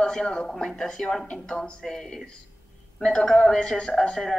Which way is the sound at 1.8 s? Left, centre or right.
Centre.